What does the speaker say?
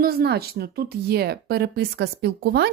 Однозначно, тут є переписка, спілкування.